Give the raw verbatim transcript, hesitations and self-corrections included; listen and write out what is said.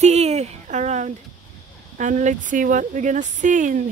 See around and let's see what we're gonna see.